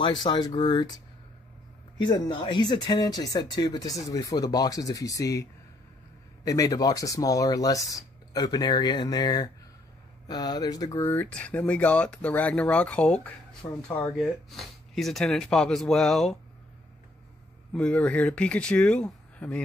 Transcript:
Life-size Groot. He's a 10-inch, they said too, but this is before the boxes. If you see, they made the boxes smaller, less open area in there. There's the Groot. Then we got the Ragnarok Hulk from Target. He's a 10-inch pop as well. Move over here to Pikachu. I mean,